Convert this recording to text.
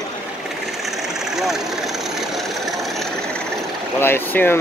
What I assume